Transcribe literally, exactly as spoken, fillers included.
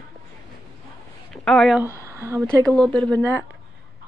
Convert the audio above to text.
Alright, y'all. I'm gonna take a little bit of a nap.